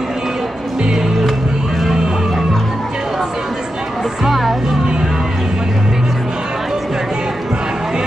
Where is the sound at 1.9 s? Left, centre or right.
Centre.